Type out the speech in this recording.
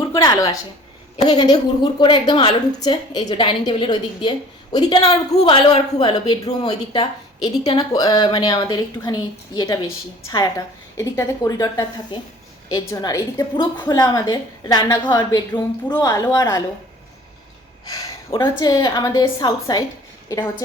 করে আলো আসে। এখান থেকে হুড় হুড় করে একদম আলো ঢুকছে, এই যে ডাইনিং টেবিলের ওই দিক দিয়ে। ওই দিকটা না আমার খুব আলো আর খুব আলো, বেডরুম ওই দিকটা, এদিকটা না মানে আমাদের একটুখানি ইয়েটা বেশি, ছায়াটা। এদিকটাতে করিডরটা থাকে এর জন্য। আর এদিকটা পুরো খোলা আমাদের রান্নাঘর, বেডরুম, পুরো আলো আর আলো। ওটা হচ্ছে আমাদের সাউথ সাইড, এটা হচ্ছে।